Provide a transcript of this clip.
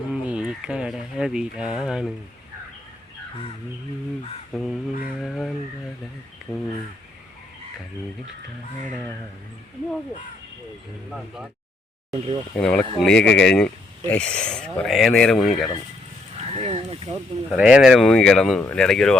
ഈ കടവിലാണ് ഞാൻ വലക്കും കണ്ണിൽ കരടാണ്. നമ്മളെ കുളിയൊക്കെ കഴിഞ്ഞ് കുറേ നേരം മുങ്ങി കിടന്നു, കുറേ നേരം മുങ്ങി കിടന്നു. അതിന്റെ ഇടയ്ക്ക് ഒരു.